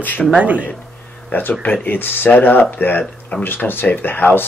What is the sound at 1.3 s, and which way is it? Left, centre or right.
Speech, left.